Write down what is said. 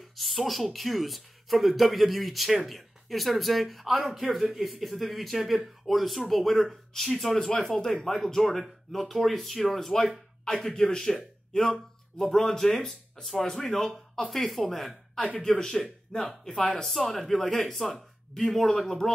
Social cues from the WWE champion. You understand what I'm saying? I don't care if the WWE champion or the Super Bowl winner cheats on his wife all day. Michael Jordan, notorious cheater on his wife, I could give a shit. You know, LeBron James, as far as we know, a faithful man. I could give a shit. Now, if I had a son, I'd be like, hey, son, be more like LeBron.